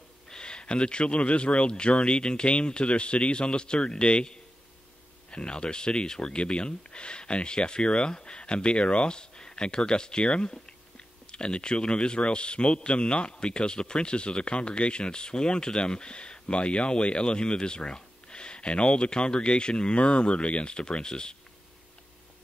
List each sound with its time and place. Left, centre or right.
0.3 s speech: left
6.3 s speech: left
9.1 s speech: left
11.3 s speech: left